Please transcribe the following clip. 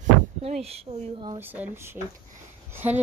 Let me show you how his head is shaped. His head